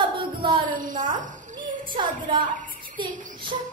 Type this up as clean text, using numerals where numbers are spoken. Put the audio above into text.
Qabıqlarından bir çadıra tikdi.